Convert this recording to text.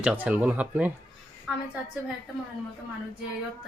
চাচ্ছেন বোন আপনি? আমি চাচ্ছি ভাই একটা মনের মতো মানুষ, যে।